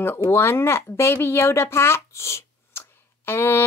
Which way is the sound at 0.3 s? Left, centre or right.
Left.